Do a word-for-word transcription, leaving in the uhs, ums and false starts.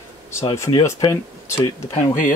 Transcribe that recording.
So from the earth pin to the panel here.